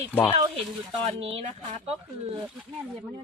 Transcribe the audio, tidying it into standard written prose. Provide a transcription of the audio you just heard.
ที่เราเห็นอยู่ตอนนี้นะคะก็คือ